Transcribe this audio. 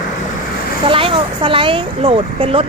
สไลด์โหลดเป็นรถ